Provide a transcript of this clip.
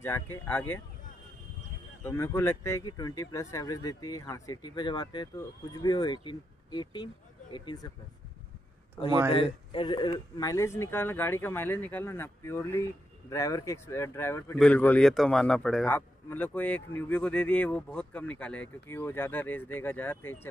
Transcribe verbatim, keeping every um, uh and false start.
जाके आ गया। तो मेरे को लगता है कि twenty plus average देती है। हाँ, सिटी पे जब आते हैं तो कुछ भी हो eighteen eighteen eighteen से प्लस। तो माइलेज माइलेज निकालना, गाड़ी का माइलेज निकालना ना प्योरली ड्राइवर के ड्राइवर पे। बिल्कुल, ये तो मानना पड़ेगा। आप मतलब कोई एक न्यूबी को दे दिए वो बहुत कम निकालेगा, क्योंकि वो ज़्यादा रेस देगा, ज़्यादा तेज।